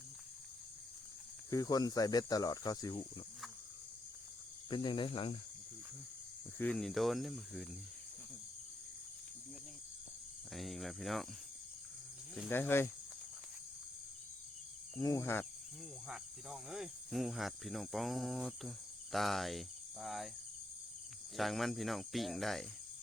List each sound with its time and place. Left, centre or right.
1.5 s speech: centre
4.7 s cricket: centre
6.6 s cricket: centre
10.5 s cricket: centre
12.3 s speech: centre
15.0 s speech: centre
16.0 s cricket: centre
21.3 s cricket: centre